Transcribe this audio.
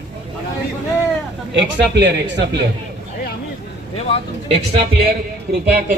Extra player, extra player, extra player कृपया करून.